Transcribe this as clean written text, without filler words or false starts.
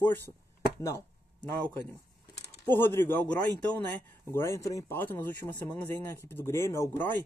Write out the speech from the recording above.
Reforço? Não, não é o Kannemann. Pô, Rodrigo, é o Grohe então, né? O Grohe entrou em pauta nas últimas semanas aí na equipe do Grêmio, é o Grohe?